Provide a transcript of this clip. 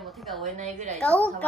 も手が負えないぐらい。ガオ。